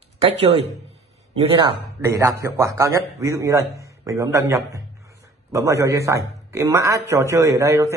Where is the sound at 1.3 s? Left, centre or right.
Right.